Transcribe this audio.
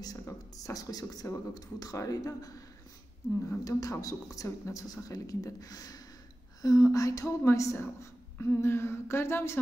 ისა გაქვთ, სასხვისო ქცევა გაქვთ ვუთხარი და ამიტომ თავს უკვე ქცევით ნაცვალსახელი გინდათ. I told myself. გარდა ამისა,